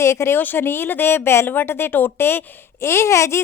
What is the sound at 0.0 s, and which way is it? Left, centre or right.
Speech, left.